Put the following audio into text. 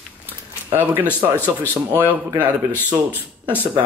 We're going to start this off with some oil. We're going to add a bit of salt. That's about